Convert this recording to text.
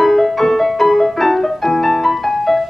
(no speech)